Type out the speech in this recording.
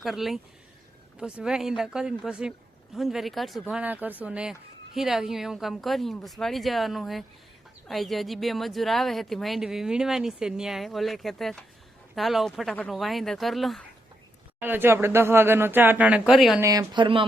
કરી લઈ, પછી વાહિંદા કરીને પછી હુંજવારી કાઢશું, ભાણા કરશું ને હીરાવ્યું એવું કામ કરી બસ વાળી જવાનું હે. આજે હજી બે મજૂર આવે હે, તે માંડવી વીણવાની છે ન્યાય ઓલે ખેતર. હાલો, ફટાફટ હું વાહિંદા કરી લઉં. હાલો, જો આપણે 10 વાગ્યાનો ચા અટાણે કરી અને ફરમાં.